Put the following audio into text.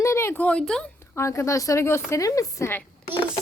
Nereye koydun? Arkadaşlara gösterir misin?